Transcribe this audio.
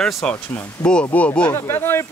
Airsoft, mano. Boa, boa, boa. Pega um aí.